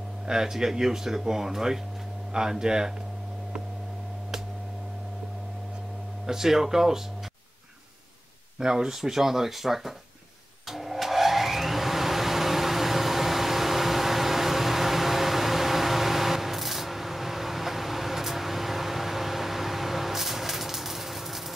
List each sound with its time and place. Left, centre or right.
0.3 s speech: centre
6.2 s speech: centre
8.5 s speech: centre
10.7 s vacuum cleaner: centre